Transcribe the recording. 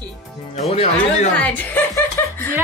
Abo ni Aloe Diram.